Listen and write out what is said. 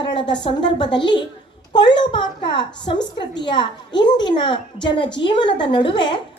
ಸಂದರ್ಭದಲ್ಲಿ ಕೊಳ್ಳುಬಾಕ ಸಂಸ್ಕೃತಿಯ ಇಂದಿನ ಜನಜೀವನದ ನಡುವೆ.